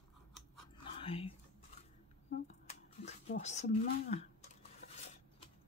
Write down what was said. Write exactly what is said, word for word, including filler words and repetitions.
No. Oh, look at the blossom there.